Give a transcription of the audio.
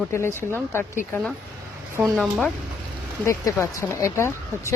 হোটেলে ছিলাম তার ঠিকানা, ফোন নাম্বার দেখতে পাচ্ছেন। এটা হচ্ছে।